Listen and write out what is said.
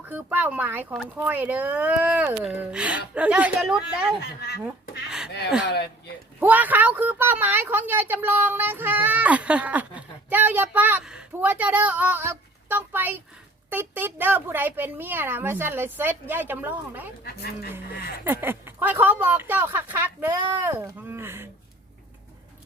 คือเป้าหมายของค่อยเด้อ เจ้าอย่าหลุดเด้อ แม่ว่าอะไรเมื่อกี้ ผัวเขาคือเป้าหมายของยายจำลองนะคะ เจ้าอย่าปะผัวเจ้าเด้อออกต้องไปติดติดๆเด้อผู้ใดเป็นเมียนะมาสั่นเลยเซ็ตยายจำลองได้ ค่อยขอบอกเจ้าคักๆเด้อ